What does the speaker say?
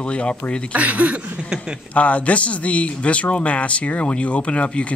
Operated the camera. This is the visceral mass here, and when you open it up, you can